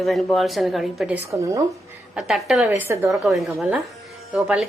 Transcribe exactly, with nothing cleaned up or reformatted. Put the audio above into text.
ఇవన్నీ బాల్స్ అని కడిగి పెట్టేసుకున్నాను. ఆ తట్టలో వేస్తే దొరకవు ఇంకా మళ్ళీ. ఇక పల్లి.